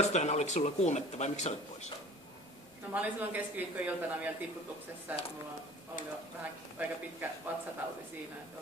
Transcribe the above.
Torstaina oliko sulla kuumetta vai miksi sä olit poissa? No mä olin silloin keskiviikkoiltana vielä tiputuksessa, että mulla oli jo vähän aika pitkä vatsatauti siinä, että.